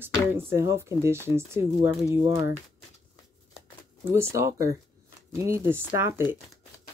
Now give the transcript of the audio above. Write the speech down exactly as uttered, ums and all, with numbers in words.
Experiencing health conditions too, whoever you are. You a stalker. You need to stop it.